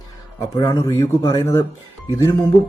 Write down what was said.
അപ്പോഴാണ് റിയൂക്ക് പറയുന്നത്, ഇതിനു മുമ്പും